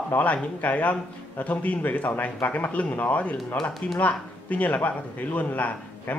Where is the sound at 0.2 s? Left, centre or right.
Left.